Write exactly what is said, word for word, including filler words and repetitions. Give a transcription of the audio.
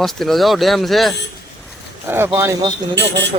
મસ્તીનો જો ડેમ છે. પાણી મસ્તીનું જો.